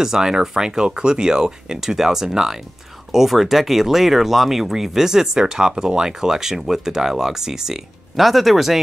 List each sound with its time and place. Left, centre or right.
0.0 s speech: centre